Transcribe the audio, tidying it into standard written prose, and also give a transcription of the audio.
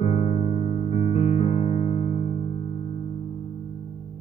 (no speech)